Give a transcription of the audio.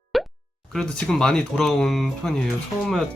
그래도 지금 많이 돌아온 편이에요. 처음에.